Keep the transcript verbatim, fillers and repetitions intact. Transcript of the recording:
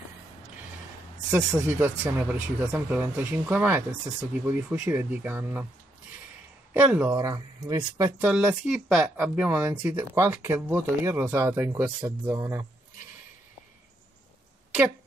Stessa situazione precisa, sempre trentacinque metri, stesso tipo di fucile e di canna. E allora, rispetto alla Sipe abbiamo densità, qualche vuoto di rosata in questa zona, che